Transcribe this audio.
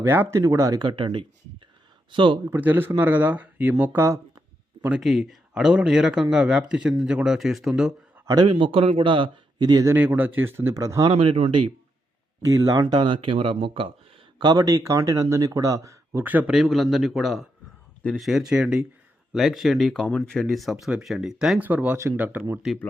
వ్యాప్తిని కూడా అరికట్టండి. సో ఇప్పుడు తెలుసుకున్నారు కదా, ఈ మొక్క మనకి అడవులను ఏ రకంగా వ్యాప్తి చెందించకుండా చేస్తుందో, అడవి మొక్కలను కూడా ఇది ఎదనేయకుండా చేస్తుంది ప్రధానమైనటువంటి ఈ లాంటానా కెమెరా మొక్క. కాబట్టి కాంటిని అందరినీ కూడా, వృక్ష ప్రేమికులందరినీ కూడా దీన్ని షేర్ చేయండి, లైక్ చేయండి, కామెంట్ చేయండి, సబ్స్క్రైబ్ చేయండి. Thanks for watching Doctor Murthy.